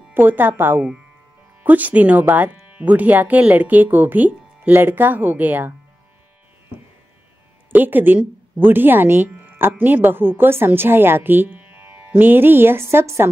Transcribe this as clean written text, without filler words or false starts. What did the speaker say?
पोता पाऊं। कुछ दिनों बाद बुढ़िया के लड़के को भी लड़का हो गया। एक दिन बुढ़िया ने अपने बहू को समझाया कि मेरी यह सब।